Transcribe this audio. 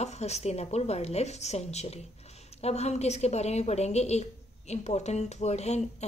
Hastinapur wildlife sanctuary. अब हम किसके बारे में पढ़ेंगे? एक इम्पॉर्टेंट वर्ड है।